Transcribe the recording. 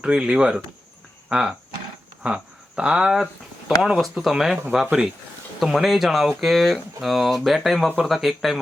Liver, હા, તો આ ત્રણ વસ્તુ તમે વાપરી, તો મને એ જણાવો કે બે ટાઈમ વાપરતા કે એક ટાઈમ?